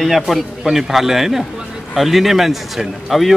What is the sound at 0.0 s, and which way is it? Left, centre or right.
Speech, centre.